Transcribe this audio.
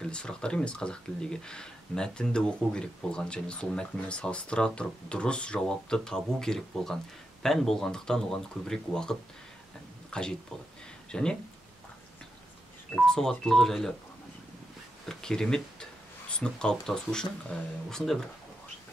Сұрақтар емес, қазақ тіліндегі мәтінді оқу керек болған және сол мәтінмен салыстыра тұрып дұрыс жауапты табу керек болған пән болғандықтан, оған көбірек уақыт қажет болады. Және оқу сауаттылығы жайлы бір керемет түсінік қалыптасу үшін осындай бір.